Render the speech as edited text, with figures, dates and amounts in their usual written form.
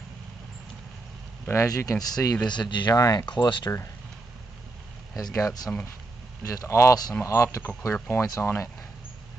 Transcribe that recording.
But as you can see, this giant cluster has got some just awesome optical clear points on it.